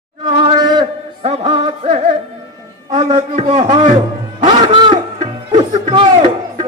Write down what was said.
जाए सभा से अलग वह हम उसको।